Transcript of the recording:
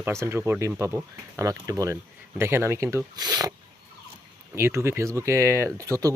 পার্সেন্টের উপর ডিম পাবো, আমাকে একটু বলেন। দেখেন, আমি কিন্তু ইউটিউবে, ফেসবুকে যত।